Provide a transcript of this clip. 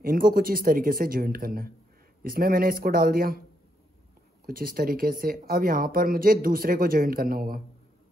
इनको कुछ इस तरीके से जॉइंट करना है। इसमें मैंने इसको डाल दिया कुछ इस तरीके से। अब यहाँ पर मुझे दूसरे को जॉइंट करना होगा।